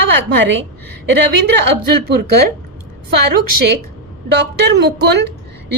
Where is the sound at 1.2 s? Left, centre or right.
Right.